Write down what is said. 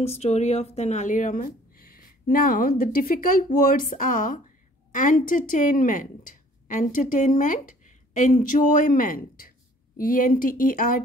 Story of Tenali Raman. Now the difficult words are entertainment, entertainment, enjoyment, E-N-T-E-R.